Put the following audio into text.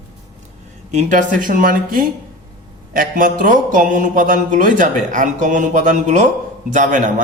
Intersection মানে কি? একমাত্র কমন উপাদানগুলোই যাবে, আনকমন উপাদানগুলো যাবে না।